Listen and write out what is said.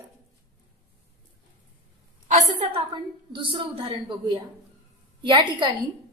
असंच आता आपण दुसरं उदाहरण बघूया. या ठिकाणी.